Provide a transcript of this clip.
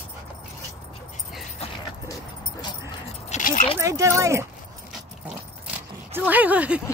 Okay, Delilah. Delilah.